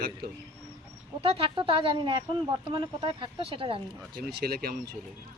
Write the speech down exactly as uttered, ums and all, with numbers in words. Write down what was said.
থাকতো? কোথায় থাকতো তা জানি না, এখন বর্তমানে কোথায় থাকতো সেটা জানি না। এমনি ছেলে কেমন ছিল?